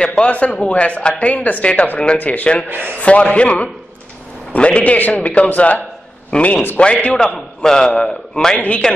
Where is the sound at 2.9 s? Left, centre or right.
Left.